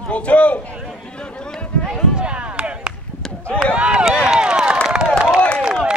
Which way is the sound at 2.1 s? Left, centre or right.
Right.